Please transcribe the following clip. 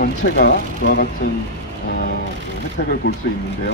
전체가 그와 같은 혜택을 볼 수 있는데요.